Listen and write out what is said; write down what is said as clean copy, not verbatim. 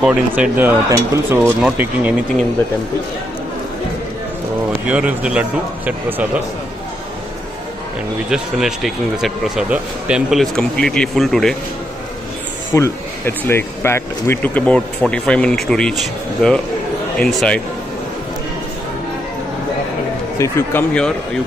Inside the temple, so not taking anything in the temple. So here is the laddu set prasada, and we just finished taking the set prasada. Temple is completely full today. Full, it's like packed. We took about 45 minutes to reach the inside. So if you come here, you